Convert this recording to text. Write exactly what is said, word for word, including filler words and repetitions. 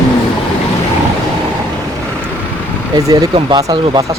এই যে এরকম বাস আসবো, বাস।